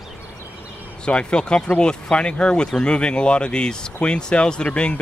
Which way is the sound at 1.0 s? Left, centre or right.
Centre.